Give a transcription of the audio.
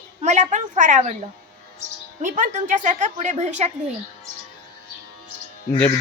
मला पण फार आवडलं. मी पण तुमच्यासारखं पुढे भविष्यात लिहीन. म्हणजे.